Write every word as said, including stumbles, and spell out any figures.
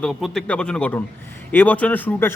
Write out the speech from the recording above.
প্রত্যেকটা বচনের গঠন। এ বচনের শুরুটা।